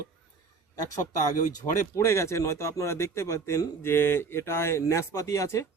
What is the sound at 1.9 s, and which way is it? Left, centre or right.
Speech, left.